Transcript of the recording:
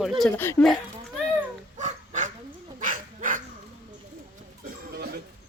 പൊളിച്ചതാ.